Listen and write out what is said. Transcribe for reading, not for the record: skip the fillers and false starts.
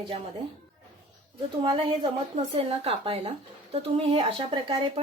ह्याच्यामध्ये. जर तुम्हाला हे जमत नसेल ना कापायला, तर तुम्ही हे अशा प्रकारे पण.